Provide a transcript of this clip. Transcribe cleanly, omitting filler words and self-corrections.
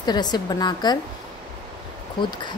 तरह से बनाकर खुद।